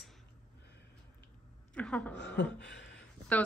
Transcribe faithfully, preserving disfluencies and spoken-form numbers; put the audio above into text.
Those